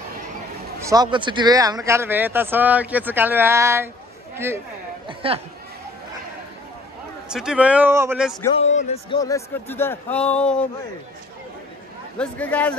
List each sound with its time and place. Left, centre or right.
0.8 s speech: centre
5.0 s speech: centre
7.2 s speech: centre
8.4 s a man's voice: left; by 10.7 s centre
12.2 s speech: centre